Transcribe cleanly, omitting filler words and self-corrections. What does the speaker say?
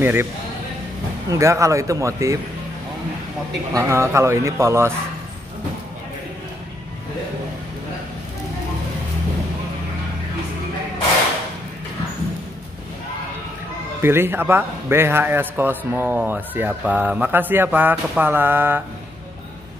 Mirip. Enggak, kalau itu motif. Motif. Kalau ini polos. Pilih apa? BHS Cosmos. Siapa? Makasih ya Pak Kepala.